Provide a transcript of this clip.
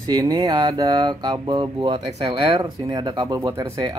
Sini ada kabel buat XLR, sini ada kabel buat RCA.